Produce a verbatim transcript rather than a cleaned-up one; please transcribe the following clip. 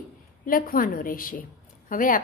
લખવાનો રહેશે. હવે.